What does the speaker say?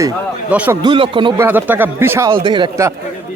দর্শক, 2,90,000 টাকা, বিশাল দেহের একটা।